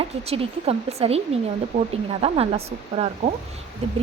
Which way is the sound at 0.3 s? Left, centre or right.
Right.